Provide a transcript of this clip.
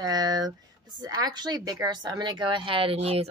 So this is actually bigger, so I'm going to go ahead and use